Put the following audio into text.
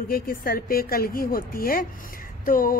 के सर पे कलगी होती है, तो।